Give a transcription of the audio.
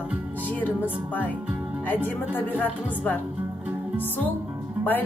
Жеріміз бай, әдемі табиғатымыз бар. Сол.